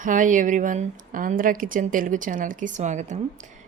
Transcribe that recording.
Hi everyone, Andhra kitchen Telugu ఛానల్కి స్వాగతం.